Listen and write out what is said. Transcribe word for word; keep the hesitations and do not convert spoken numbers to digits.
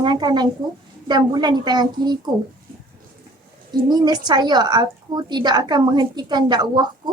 Kananku dan bulan di tangan kiriku. Ini nescaya aku tidak akan menghentikan dakwahku.